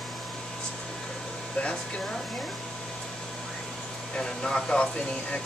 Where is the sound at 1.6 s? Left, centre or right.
Centre.